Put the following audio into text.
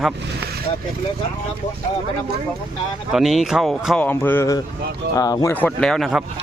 ครับ เก็บเลยครับ ไปทำบุญของหลวงตานะครับ ตอนนี้เข้าอำเภอ ห้วยคดแล้วนะครับ